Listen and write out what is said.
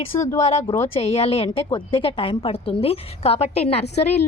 Seeds ద్వారా grow చేయాలి అంటే కొద్దిగా టైం పడుతుంది. కాబట్టి నర్సరీ.